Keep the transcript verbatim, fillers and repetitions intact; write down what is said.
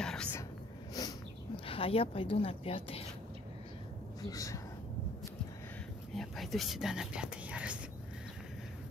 Ярус. А я пойду на пятый. Выше. Я пойду сюда на пятый ярус.